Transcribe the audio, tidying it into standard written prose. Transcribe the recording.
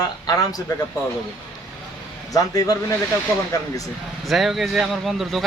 আরামসে ব্যাকআপ পাওয়া যাবে, জানতেই পারবি না যে কখন কারেন্ট গেছে। যাই হোক, এই যে আমার বন্ধুর দোকান।